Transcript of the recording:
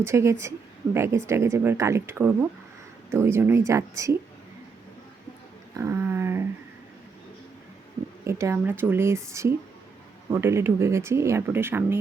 পৌঁছে গেছি, ব্যাগেজ ট্যাগেজ এবার কালেক্ট করব, তো ওই জন্যই যাচ্ছি। আর এটা আমরা চলে এসেছি, হোটেলে ঢুকে গেছি, এয়ারপোর্টের সামনেই।